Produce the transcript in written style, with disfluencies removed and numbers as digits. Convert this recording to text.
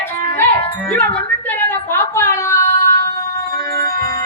இவன் ஒண்ணும் தெரியாத பாப்பாளா.